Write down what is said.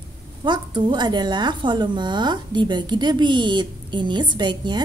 Waktu adalah volume dibagi debit. Ini sebaiknya